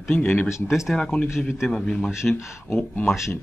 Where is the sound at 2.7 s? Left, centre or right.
Left.